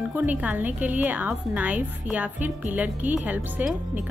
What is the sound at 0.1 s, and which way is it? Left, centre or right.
A woman's voice, centre.